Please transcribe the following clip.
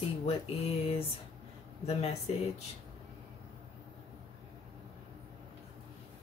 See what is the message.